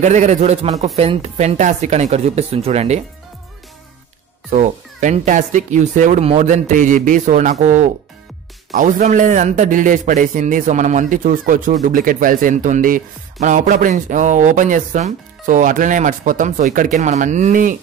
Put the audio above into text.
దగ్గర దగ్గర చూడొచ్చు మనకు ఫెంటాస్టిక్ అని ఇక్కడ చూపిస్తుంది చూడండి. So fantastic, you saved more than 3 GB. So నాకు అవసరం లేని అంతా డిలీట్ చేసి పడేసింది. సో మనం అంతా చూసుకోవచ్చు డూప్లికేట్ ఫైల్స్ ఎంత ఉంది. మనం అప్పుడప్పుడు ఓపెన్ చేస్తాం, సో అట్లనే మర్చిపోతాం. సో ఇక్కడికి మనం అన్ని